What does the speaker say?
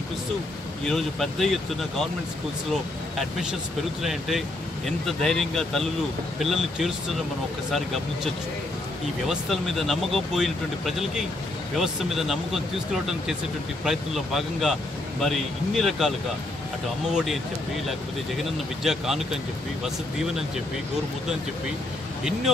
కల్పిస్తూ ఈరోజు పెద్ద ఎత్తున గవర్నమెంట్ స్కూల్స్లో అడ్మిషన్స్ పెరుగుతున్నాయంటే ఎంత ధైర్యంగా తల్లులు పిల్లల్ని చేరుస్తున్నారో మనం ఒక్కసారి గమనించవచ్చు. ఈ వ్యవస్థల మీద నమ్మకం పోయినటువంటి ప్రజలకి వ్యవస్థ మీద నమ్మకం తీసుకురావడం చేసేటువంటి ప్రయత్నంలో భాగంగా మరి ఇన్ని రకాలుగా అటు అమ్మఒడి అని చెప్పి, లేకపోతే జగనన్న విద్యా కానుక అని చెప్పి, వసతి దీవెన అని చెప్పి, గోరు ముద్ద అని చెప్పి ఎన్నో.